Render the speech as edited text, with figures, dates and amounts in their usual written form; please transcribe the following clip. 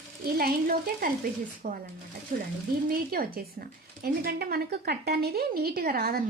ఈ లైన్లోకే కలిపేసేసుకోవాలన్నమాట. చూడండి, దీని మీదకే వచ్చేసిన, ఎందుకంటే మనకు కట్ అనేది నీట్గా రాదనమాట.